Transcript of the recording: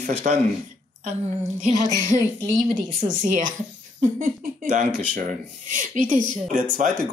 Verstanden. ที่รัก Ich liebe dich so sehr. Dankeschön. Bitte schön. Der zweite.